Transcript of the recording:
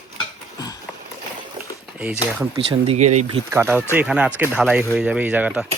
এই যে এখন পিছন দিকের এই ভিত কাটা হচ্ছে, এখানে আজকে ঢালাই হয়ে যাবে এই জায়গাটা।